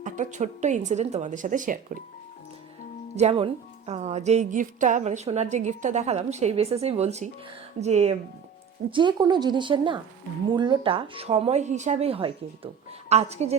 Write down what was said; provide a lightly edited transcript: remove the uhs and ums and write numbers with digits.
একটা ছোট্ট ইনসিডেন্ট তোমাদের সাথে শেয়ার করি। যেমন যেই গিফটটা, মানে সোনার যে গিফটটা দেখালাম, সেই বেসিসেই বলছি যে যে কোনো জিনিসের না মূল্যটা সময় হিসাবেই হয়, কিন্তু আজকে।